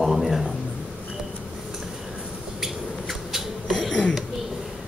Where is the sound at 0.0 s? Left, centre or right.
Centre.